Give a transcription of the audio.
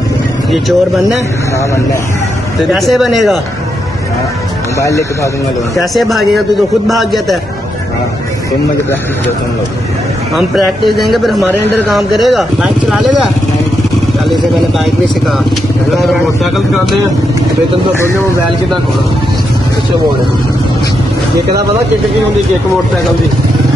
ये चोर बनना है? हाँ, बनना है। कैसे बनेगा? हाँ, मोबाइल लेके भागूंगा लोगों। कैसे भागेगा? तू तो खुद भाग जाता है। हाँ, तुम मुझे प्रैक्टिस दो तुम लोग। हम प्रैक्टिस देंगे, फिर हमारे अंडर काम करेगा। बाइक चला लेगा? चल, इसे पहले बाइक भी सिखा। मोटरसाइकिल सिखाते हैं, फिर तुम तो दोनों मोबाइल कितना खोना। अच्छे बोल। किक दा पता किक की होंदी? किक मोटरसाइकिल दी।